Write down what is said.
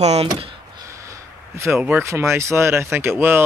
Pump. If it'll work for my sled, I think it will.